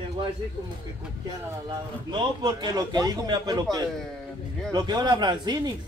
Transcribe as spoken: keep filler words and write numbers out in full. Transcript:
Llegó así como que coqueara la Laura. No, porque lo que dijo, mira, pues lo que, lo que dijo la Francini.